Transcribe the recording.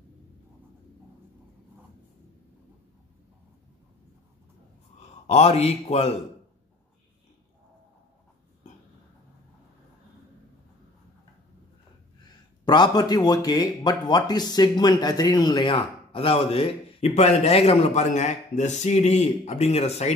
Are equal. Property okay, but what is segment அது தெரியணும் இல்லையா? அதாவது இப்போ அந்த டயக்ராமில் பாருங்க, இந்த சிடி அப்படிங்கிற சைடு.